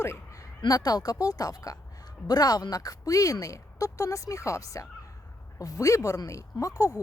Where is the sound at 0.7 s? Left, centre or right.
Left.